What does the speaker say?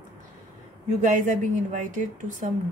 You guys are being invited to some